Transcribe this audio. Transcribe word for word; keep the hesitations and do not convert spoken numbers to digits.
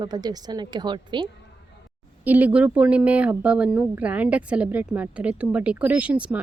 ಬಾಬಾ ದೇವಸ್ಥಾನಕ್ಕೆ ಹೊರಟ್ವಿ. ಇಲ್ಲಿ ಗುರುಪೂರ್ಣಿಮೆ ಹಬ್ಬವನ್ನು ಗ್ರ್ಯಾಂಡಾಗಿ ಸೆಲೆಬ್ರೇಟ್ ಮಾಡ್ತಾರೆ. ತುಂಬ ಡೆಕೋರೇಷನ್ಸ್.